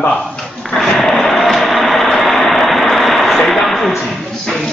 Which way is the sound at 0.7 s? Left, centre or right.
Centre.